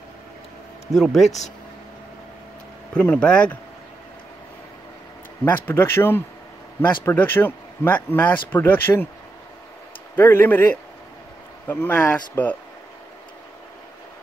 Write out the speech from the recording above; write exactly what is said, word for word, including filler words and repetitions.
Little bits. Put them in a bag. Mass production, mass production, ma mass production. Very limited, but mass, but.